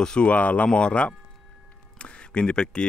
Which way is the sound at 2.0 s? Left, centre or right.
Left.